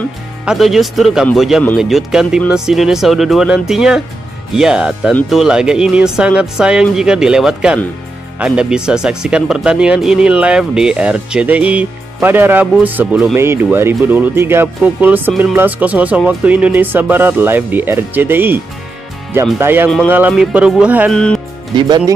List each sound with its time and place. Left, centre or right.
0.5 s speech: centre
21.7 s speech: centre